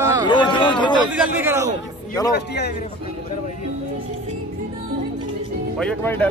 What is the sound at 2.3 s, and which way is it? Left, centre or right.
Speech, left.